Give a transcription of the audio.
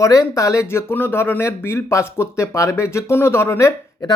করেন তাহলে যে কোনো ধরনের বিল পাস করতে পারবে, যে কোনো ধরনের। এটা।